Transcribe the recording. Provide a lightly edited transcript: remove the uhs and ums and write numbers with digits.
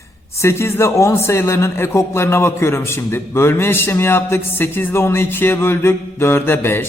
8 ile 10 sayılarının ekoklarına bakıyorum şimdi. Bölme işlemi yaptık. 8 ile 10'u 2'ye böldük. 4'e 5.